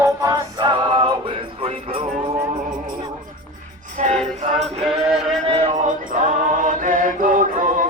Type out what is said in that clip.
Opasały Twój próg, serca wierne oddanego.